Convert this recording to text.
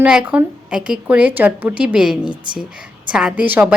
এখন এক এক করে চটপটি বেড়ে নিচ্ছে। ছাদে সবাই।